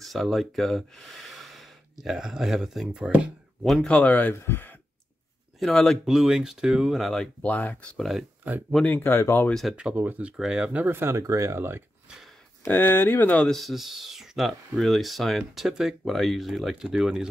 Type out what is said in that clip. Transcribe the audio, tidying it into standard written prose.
I like, yeah, I have a thing for it. One color I like blue inks too, and I like blacks, but one ink I've always had trouble with is gray. I've never found a gray I like. And even though this is not really scientific, what I usually like to do in these